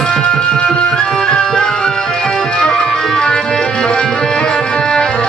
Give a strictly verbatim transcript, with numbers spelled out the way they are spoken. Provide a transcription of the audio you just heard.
(no speech)